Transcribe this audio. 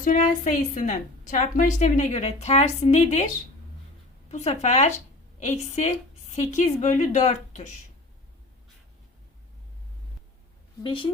Rasyonel sayısının çarpma işlemine göre tersi nedir? Bu sefer eksi 8 bölü 4'tür. 5.